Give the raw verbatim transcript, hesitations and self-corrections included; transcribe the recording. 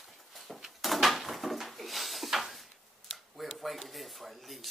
We have waited here for at least.